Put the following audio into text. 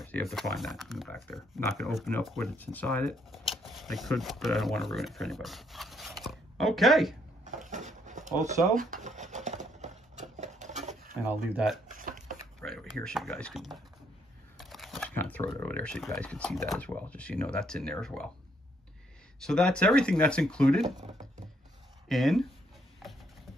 So you have to find that in the back there. I'm not going to open up what it's inside it. I could, but I don't want to ruin it for anybody. Okay. Also, and I'll leave that right over here so you guys can just kind of throw it over there so you guys can see that as well. Just so you know that's in there as well. So that's everything that's included in.